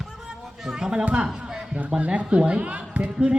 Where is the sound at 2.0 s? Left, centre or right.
Right.